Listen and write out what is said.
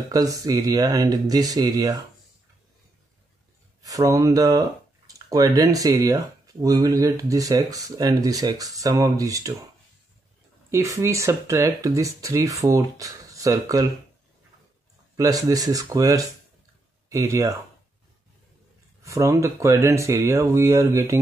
Circle's area and this area, from the quadrants area we will get this x and this x, sum of these two. If we subtract this 3/4 circle plus this square area from the quadrants area, we are getting